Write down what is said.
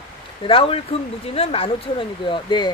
라울 금 무지는 15,000원이고요. 네.